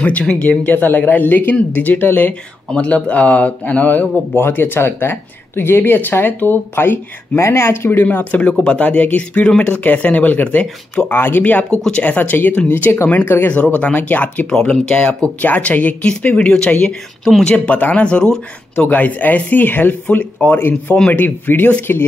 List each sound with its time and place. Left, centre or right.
0.0 s speech: centre
2.7 s speech: centre
11.1 s speech: left
14.5 s speech: centre
17.6 s speech: left
18.9 s speech: left